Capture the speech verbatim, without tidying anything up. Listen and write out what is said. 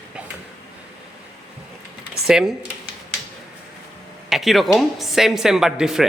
Same, একই রকম, same same but different.